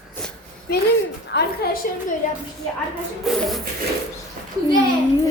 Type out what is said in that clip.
Benim arkadaşlarım da öyle yapmıştı. Ya arkadaşlarım değil de. Kuzey.